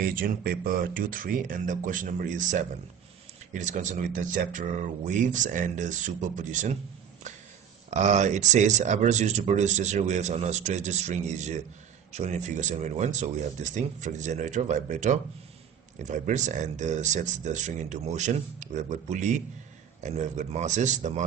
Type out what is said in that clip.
May, June, paper 23, and the question number is 7. It is concerned with the chapter waves and superposition. It says apparatus used to produce stationary waves on a stretched string is shown in figure 7.1. So we have this thing, frequency generator, vibrator. It vibrates and sets the string into motion. We have got pulley and we have got masses. The mass